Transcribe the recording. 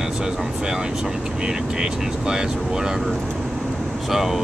That says I'm failing some communications class or whatever. So